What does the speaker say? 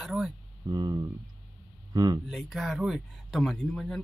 रोए। लइका रोए तो मंझनी मंझन।